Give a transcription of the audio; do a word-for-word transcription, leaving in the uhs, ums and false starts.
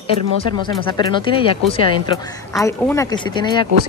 Hermosa, hermosa, hermosa, pero no tiene jacuzzi adentro. Hay una que sí tiene jacuzzi.